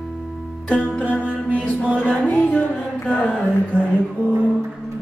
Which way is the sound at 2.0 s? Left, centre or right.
Left.